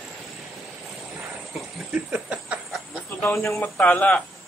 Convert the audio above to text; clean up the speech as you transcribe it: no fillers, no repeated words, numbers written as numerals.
Gusto daw niyang magtala.